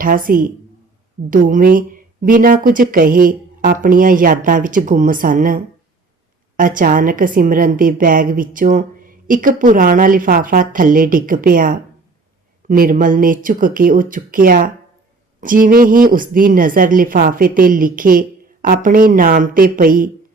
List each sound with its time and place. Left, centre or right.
0.0 s a woman's voice: right